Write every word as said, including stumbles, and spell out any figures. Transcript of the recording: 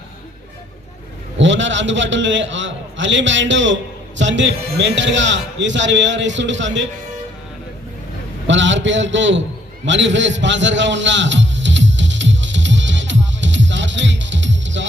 Owner అందుబాటులో లే- ఆ, అలీం అండ్ సందీప్ మెంటర్ గా ఈసారి వ్యవహరిస్తుండు సందీప్. మన ఆర్పిఎల్ కు money free sponsor గా ఉన్న సాత్వి.